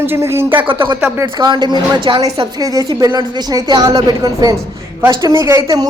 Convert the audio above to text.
నుంచి మీకు ఇంకా కొత్త కొత్త అప్డేట్స్ కావాలంటే మీరు మన ఛానల్ సబ్స్క్రైబ్ చేసి బెల్ నోటిఫికేషన్ అయితే ఆన్లో పెట్టుకోండి ఫ్రెండ్స్. ఫస్ట్ మీకు అయితే.